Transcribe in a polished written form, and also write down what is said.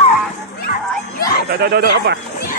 Давай, давай, давай, опа.